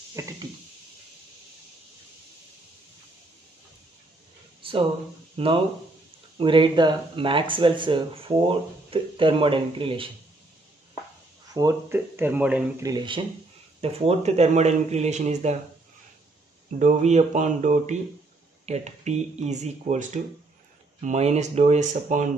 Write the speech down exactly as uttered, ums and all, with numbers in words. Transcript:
At T. So now we write the Maxwell's fourth thermodynamic relation. Fourth thermodynamic relation. The fourth thermodynamic relation is the dou V upon dou T at P is equals to minus dou S upon.